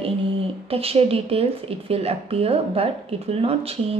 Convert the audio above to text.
Any texture details, it will appear, but it will not change.